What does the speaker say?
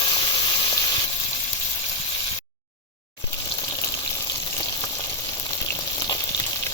(no speech)